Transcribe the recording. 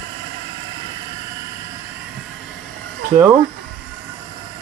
Zo.